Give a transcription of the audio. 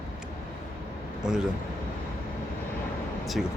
오늘은 즐겁게.